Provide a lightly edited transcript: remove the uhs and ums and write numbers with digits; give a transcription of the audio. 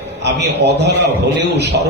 আমি অধরা হলেও।